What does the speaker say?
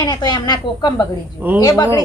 ને તો એમના કોકમ બગડી ગયું. એ બગડી.